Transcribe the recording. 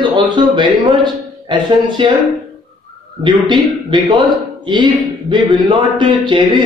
Also very much essential duty, because if we will not cherish